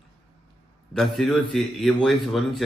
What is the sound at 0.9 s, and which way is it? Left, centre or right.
Speech, centre.